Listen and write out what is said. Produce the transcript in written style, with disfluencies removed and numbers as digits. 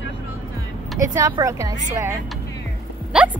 It's not broken, I swear. That's